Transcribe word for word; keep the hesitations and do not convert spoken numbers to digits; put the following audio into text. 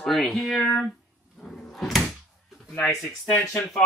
Right Mm. here. Nice extension.